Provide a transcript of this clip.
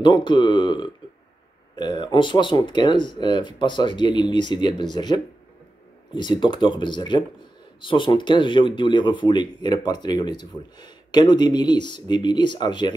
Donc en 75 في ال passage ديالي ال lycée ديال بن زرجب، lycée docteur بن زرجب، 75 جاو يديو les refoulés، يريبارتريو les refoulés. كانوا des milices algériennes.